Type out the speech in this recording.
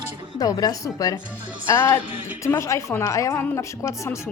Dobra, super. A ty masz iPhone'a, a ja mam na przykład Samsunga.